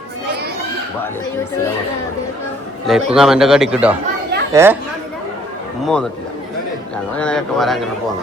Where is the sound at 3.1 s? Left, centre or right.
Centre.